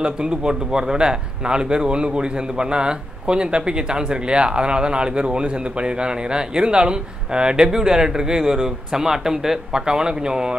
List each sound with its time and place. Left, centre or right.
0.0 s speech: right